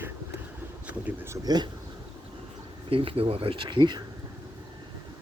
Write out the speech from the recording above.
Schodzimy sobie. Piękne ławeczki.